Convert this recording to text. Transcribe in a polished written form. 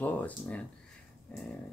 Clause, man. And